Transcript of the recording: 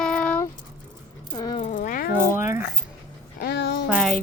4, 5.